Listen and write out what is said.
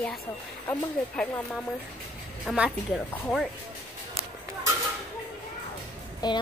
Yeah, so I'm about to prank my mama. I'm about to get a cart. And